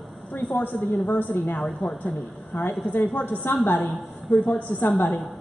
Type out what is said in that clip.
Three-fourths of the university now report to me, all right? Because they report to somebody who reports to somebody.